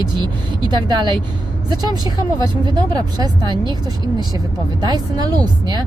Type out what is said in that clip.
i tak dalej. Zaczęłam się hamować, mówię, dobra, przestań, niech ktoś inny się wypowie, daj sobie na luz, nie?